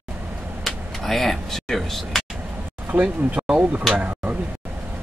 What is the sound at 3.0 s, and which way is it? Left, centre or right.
Speech, right.